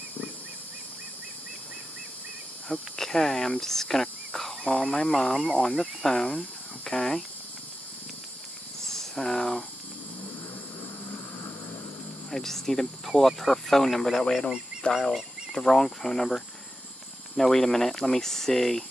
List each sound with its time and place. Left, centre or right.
3.0 s speech: centre
8.8 s a sound: centre
12.3 s speech: centre
14.8 s fowl: left
15.5 s speech: centre